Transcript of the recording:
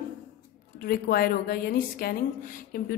Require होगा, यानी scanning.